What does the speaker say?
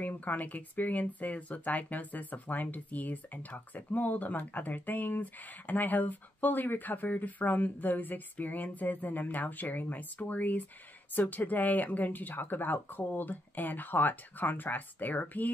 Chronic experiences with diagnosis of Lyme disease and toxic mold, among other things. And I have fully recovered from those experiences and am now sharing my stories. So today I'm going to talk about cold and hot contrast therapy.